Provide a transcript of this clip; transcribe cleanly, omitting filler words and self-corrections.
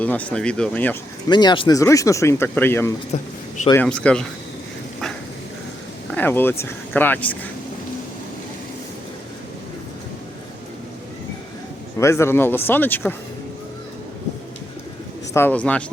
До нас на відео. Мені аж незручно, що їм так приємно. Та що я вам скажу? А вулиця Краківська. Визирнуло сонечко. Стало значно.